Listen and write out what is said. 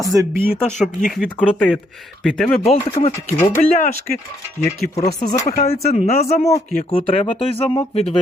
Біта, щоб їх відкрутити. Під тими болтиками такі бляшки, які просто запихаються на замок, яку треба той замок.